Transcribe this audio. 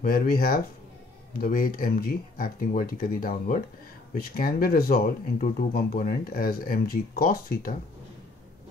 Where we have the weight mg acting vertically downward, which can be resolved into two components as mg cos theta.